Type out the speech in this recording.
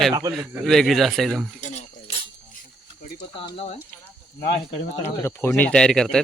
वेगळीच असते एकदम. इकडं फोडणीची तयारी करतायत.